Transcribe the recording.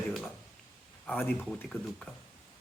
Adibhautika dukkha.